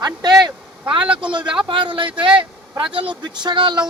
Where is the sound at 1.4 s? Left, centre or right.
Centre.